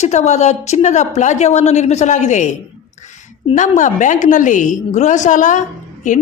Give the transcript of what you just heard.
ಸುರಕ್ಷಿತವಾದ ಚಿನ್ನದ ಪ್ಲಾಜಾವನ್ನು ನಿರ್ಮಿಸಲಾಗಿದೆ. ನಮ್ಮ ಬ್ಯಾಂಕ್ನಲ್ಲಿ ಗೃಹ ಸಾಲ.